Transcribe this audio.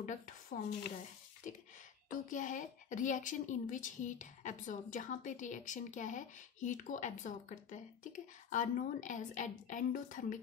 Product form हो रहा है, ठीक है। तो क्या है, reaction in which heat absorb, जहाँ पे रिएक्शन क्या है, हीट को एब्जॉर्ब करता है, ठीक है, are known as endothermic.